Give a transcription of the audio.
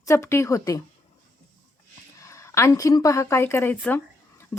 चपटी होते. आणखीन पहा काय करायचं.